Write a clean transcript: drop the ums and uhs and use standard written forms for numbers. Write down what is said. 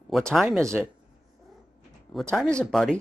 What time is it? What time is it, buddy?